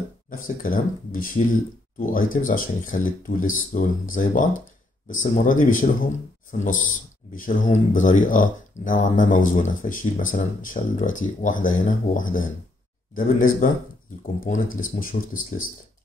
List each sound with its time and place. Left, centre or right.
0.3 s speech: left
7.3 s speech: left